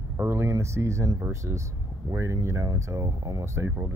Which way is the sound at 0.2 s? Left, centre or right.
Right.